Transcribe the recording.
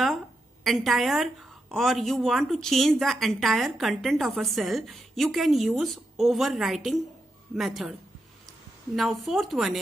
Entire or you want to change the entire content of a cell, you can use overwriting method. Now fourth one.